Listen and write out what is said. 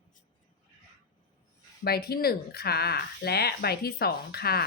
ใบที่1ค่ะ และใบที่2ค่ะ